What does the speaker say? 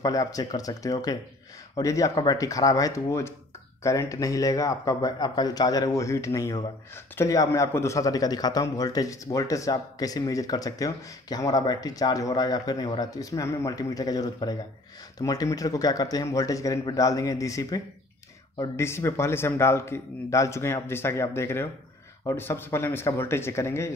पहले आप चेक कर सकते हो। ओके, और यदि आपका बैटरी ख़राब है तो वो करंट नहीं लेगा, आपका जो चार्जर है वो हीट नहीं होगा। तो चलिए अब मैं आपको दूसरा तरीका दिखाता हूँ, वोल्टेज से आप कैसे मेजर कर सकते हो कि हमारा बैटरी चार्ज हो रहा है या फिर नहीं हो रहा है। तो इसमें हमें मल्टीमीटर का ज़रूरत पड़ेगा। तो मल्टीमीटर को क्या करते हैं, हम वोल्टेज करंट पर डाल देंगे डीसी पे, और डीसी पे पहले से हम डाल चुके हैं, आप जैसा कि आप देख रहे हो। और सबसे पहले हम इसका वोल्टेज चेक करेंगे।